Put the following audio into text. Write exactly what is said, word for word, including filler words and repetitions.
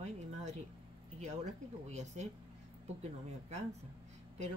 Ay, mi madre, ¿y ahora qué yo voy a hacer? Porque no me alcanza. Pero